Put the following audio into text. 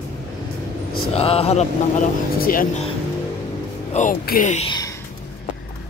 Sa harap ng ano, susian. Okay.